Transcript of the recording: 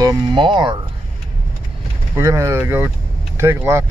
Lamar. We're gonna go take a lap.